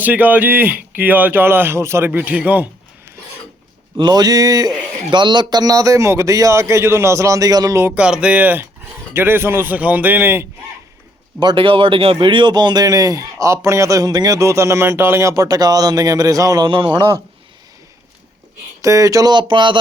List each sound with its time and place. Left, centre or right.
0.0 s speech: right
2.0 s speech: right
3.9 s a sound: right
5.1 s a man's voice: right
7.9 s speech: centre
11.3 s speech: right
14.3 s speech: right
16.6 s speech: right
18.8 s speech: right
19.3 s speech: right